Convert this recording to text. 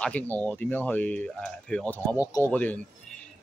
擊我，點樣去譬如我同阿窩哥嗰段。